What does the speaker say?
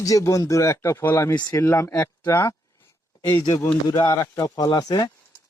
যে বন্ধুরা একটা ফল আমি ছিললাম একটা, এই যে বন্ধুরা আর একটা ফল আছে।